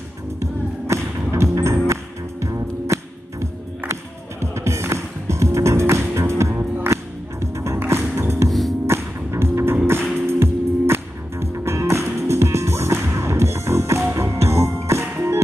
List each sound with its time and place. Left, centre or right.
0.4 s music: right
8.5 s music: centre
8.8 s music: right
15.1 s music: right